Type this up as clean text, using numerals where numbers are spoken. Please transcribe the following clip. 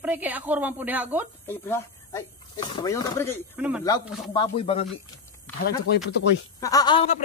Pre, kay ako ra man po diha god. Ay, pre ha. Ay, sabay na pre kay. Ano man? Law ko sa akong baboy bangagi. Halang sa koy pre to koy. Ah, pre.